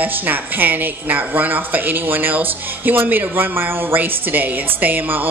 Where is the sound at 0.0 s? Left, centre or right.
Right.